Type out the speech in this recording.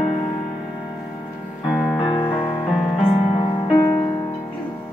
(no speech)